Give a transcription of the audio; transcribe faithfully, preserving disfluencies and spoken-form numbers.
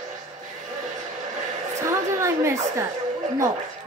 How did I miss that? No.